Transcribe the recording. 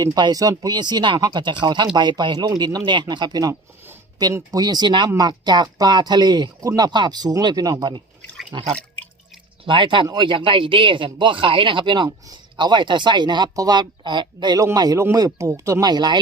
ดินไปส่วนปุ๋ยอินทรีย์น้ำเขาก็จะเข้าทั้งใบไปลงดินน้ำแดงนะครับ พี่น้อง เป็นปุ๋ยอินทรีย์น้ำหมักจากปลาทะเลคุณภาพสูงเลยพี่น้องบัดนี้ นะครับ หลายท่านโอ้ยอยากได้เด้สันบ่ขายนะครับ พี่น้องเอาไว้ถ้าใส่นะครับ เพราะว่าได้ลงไม้ลงมือปลูกต้นไม้หลาย